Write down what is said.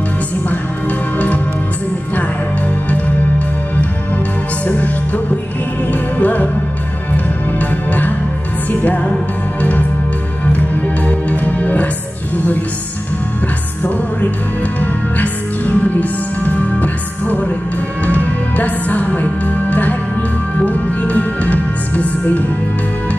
Зима заметает все, что было до тебя. Раскинулись просторы, раскинулись просторы до самой дальней утренней звезды.